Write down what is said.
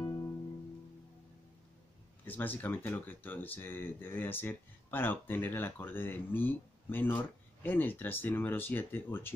Es básicamente lo que se debe hacer para obtener el acorde de mi menor en el traste número 7, 8.